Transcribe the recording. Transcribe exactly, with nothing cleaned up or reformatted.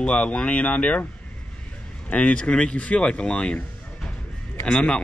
Uh, lion on there, and it's gonna make you feel like a lion. And I'm not